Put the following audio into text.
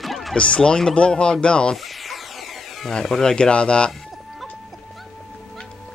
Just slowing the Blowhog down. Alright, what did I get out of that?